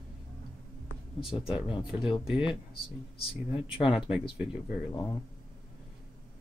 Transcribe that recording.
Let's let that run for a little bit so you can see that. Try not to make this video very long.